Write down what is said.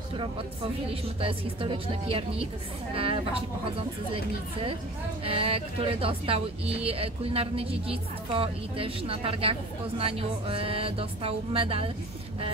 Którą odtworzyliśmy, to jest historyczny piernik, właśnie pochodzący z Lednicy, który dostał i kulinarne dziedzictwo, i też na targach w Poznaniu dostał medal.